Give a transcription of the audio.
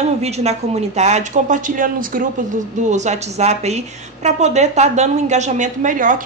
O vídeo na comunidade, compartilhando nos grupos dos WhatsApp aí, para poder estar dando um engajamento melhor.